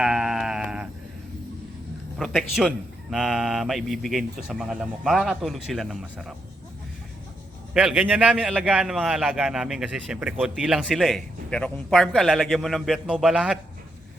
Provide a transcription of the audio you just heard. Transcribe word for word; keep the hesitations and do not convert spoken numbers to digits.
uh, protection na maibibigay nito sa mga lamok. Makakatulog sila ng masarap. Well, ganyan namin alagaan ng mga alaga namin kasi siyempre konti lang sila eh. Pero kung farm ka, lalagyan mo ng Betnova lahat.